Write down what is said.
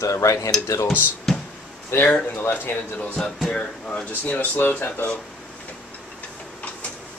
The right-handed diddles there and the left-handed diddles up there. Just, you know, slow tempo.